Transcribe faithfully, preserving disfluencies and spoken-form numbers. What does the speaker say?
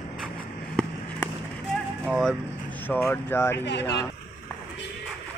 और शॉट जा रही है यहाँ।